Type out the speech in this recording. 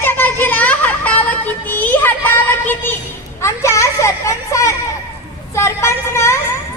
बाजीला हटावं किती, हटावं किती. आमच्या सरपंचनं.